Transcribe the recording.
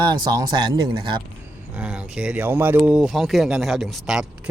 201,000นะครับ โอเค เดี๋ยวมาดูห้องเครื่องกันนะครับ เดี๋ยวสตาร์ท